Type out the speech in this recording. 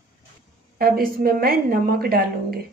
अब इसमें मैं नमक डालूंगी।